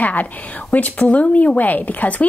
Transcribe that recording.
Had, which blew me away because we